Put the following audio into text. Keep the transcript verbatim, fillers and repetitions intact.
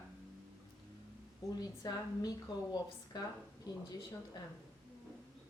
Ulica Mikołowska pięćdziesiąt M.